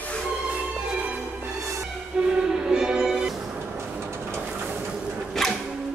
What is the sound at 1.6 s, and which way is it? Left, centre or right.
Music, right.